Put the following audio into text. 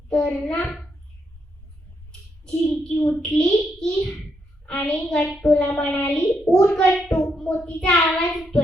तर ना झिंकी उठली की आणि गट्टूला म्हणाली, "उठ गट्टू, मोतीचा आवाज येतोय."